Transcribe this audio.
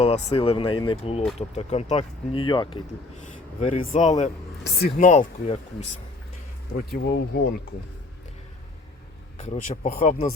Сили в неї не було, тобто контакт ніякий. Тут вирізали сигналку якусь, противоугонку. Коротше, похабно.